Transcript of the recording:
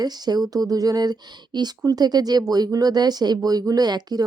সেহেতু দুজনের স্কুল থেকে যে বইগুলো দেয় সেই বইগুলো একই।